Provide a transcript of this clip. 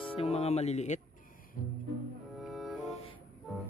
Yung mga maliliit.